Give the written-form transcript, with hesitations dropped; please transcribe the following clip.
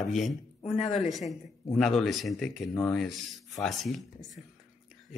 Bien. Un adolescente. Un adolescente que no es fácil. Exacto.